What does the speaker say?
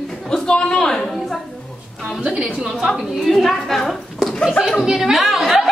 What's going on? I'm looking at you. I'm talking to you. You're not though. It came from your direction. No.